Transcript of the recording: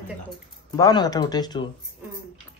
బాగున్నది అట్లా టేస్ట్.